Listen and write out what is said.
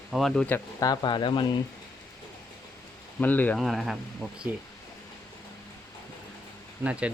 เพราะว่าดูจากตาเปล่าแล้วมันเหลืองอะนะครับ โอเค น่าจะ